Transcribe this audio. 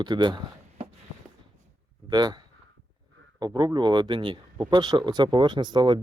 Тут іде. Де оброблювали, де ні. По-перше, оця поверхня стала.